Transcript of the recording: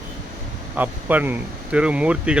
அப்பன் திருமூர்த்திகள்.